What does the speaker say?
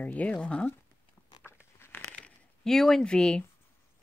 You, huh? U and V.